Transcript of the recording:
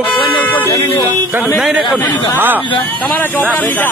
નહીં નહીં, હા. તમારા ચોપડા.